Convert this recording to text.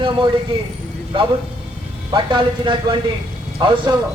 మోడీకి పట్టాలు ఇచ్చినటువంటి అవసరం.